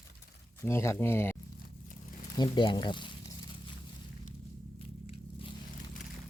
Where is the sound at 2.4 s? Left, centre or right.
Centre.